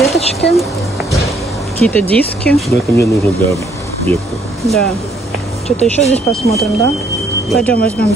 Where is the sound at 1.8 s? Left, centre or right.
Centre.